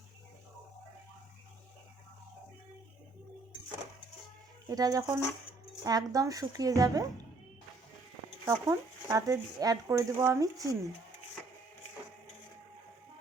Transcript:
এটা যখন একদম শুকিয়ে যাবে তখন তাতে অ্যাড করে দেবো আমি চিনি।